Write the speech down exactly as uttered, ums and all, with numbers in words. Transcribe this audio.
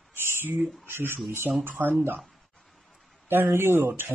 戌是属于相穿的，但是又有辰。